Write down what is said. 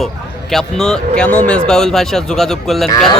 কেন মেজবাউল ভাইয়ের সাথে যোগাযোগ করলেন, কেন?